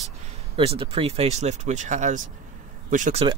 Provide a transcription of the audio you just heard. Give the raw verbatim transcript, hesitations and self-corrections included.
Or is it the pre-facelift which has, which looks a bit